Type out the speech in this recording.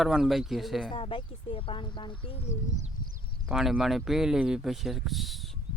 કરવાનું બાકી છે. ચા બાકી છે, પાણી પાણી પી લેવી. પાણી બાણી પી લેવી પછી.